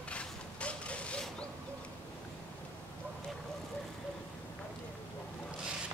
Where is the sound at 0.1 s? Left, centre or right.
Centre.